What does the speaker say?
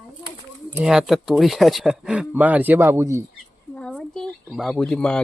લે, આ તો તોડી છે, માર છે બાબુજી. બાબુજી. બાબુજી માર.